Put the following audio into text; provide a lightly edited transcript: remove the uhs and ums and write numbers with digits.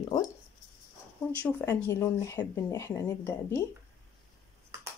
القطن ونشوف انهي لون نحب ان إحنا نبدأ بيه.